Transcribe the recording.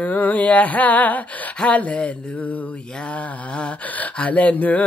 Hallelujah, hallelujah.